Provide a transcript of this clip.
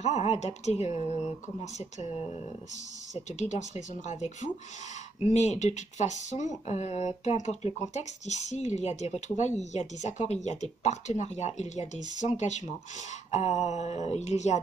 Adaptez comment cette guidance résonnera avec vous. Mais de toute façon, peu importe le contexte, ici, il y a des retrouvailles, il y a des accords, il y a des partenariats, il y a des engagements, il y a